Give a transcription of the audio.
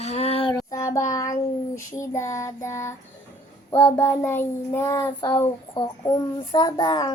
সাবআন শিদাদা ওয়া বানাইনা ফাওকাকুম সাবআন।